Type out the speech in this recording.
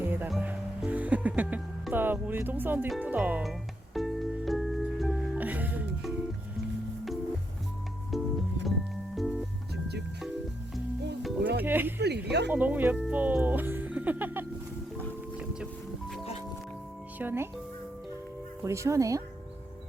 배에다가. 우리 똥 싸는데 이쁘다. 줍줍. 어, 뭐야? 어떡해. 이거 이쁠 일이야? 어, 너무 예뻐. 줍줍. 시원해? 물이 시원해요?